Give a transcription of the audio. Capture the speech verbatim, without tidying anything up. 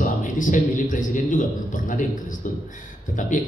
Selama ini saya milih presiden juga belum pernah ada yang Kristen. Tetapi.